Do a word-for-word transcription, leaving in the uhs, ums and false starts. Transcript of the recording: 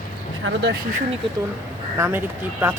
সারদা শিশু নিকেতন নামের একটি প্রাথমিক।